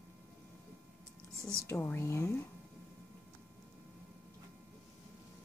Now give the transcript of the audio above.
This is Dorian.